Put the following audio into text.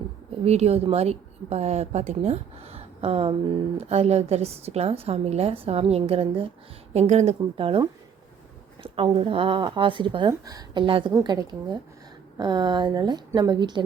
Video இது மாதிரி பார்த்திங்கன்னா அதில் தரிசிச்சுக்கலாம் சாமிகளை. சாமி எங்கேருந்து கும்பிட்டாலும் அவங்களோட ஆசீர்வாதம் எல்லாத்துக்கும் கிடைக்குங்க. அதனால் நம்ம வீட்டில்.